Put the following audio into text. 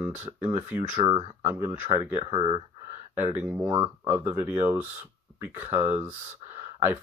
And in the future, I'm going to try to get her editing more of the videos because I